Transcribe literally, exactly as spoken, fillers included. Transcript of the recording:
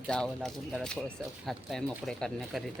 जावं लागून जरा थोडंसं हातपाय मोकळे करण्याकरिता.